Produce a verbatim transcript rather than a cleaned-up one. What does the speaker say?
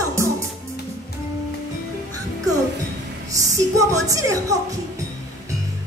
顾，不过是我无这个福气。